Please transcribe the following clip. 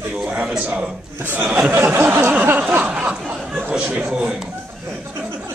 Your avatar. What should we call him?